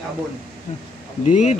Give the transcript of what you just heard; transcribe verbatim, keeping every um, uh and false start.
Abon. Di.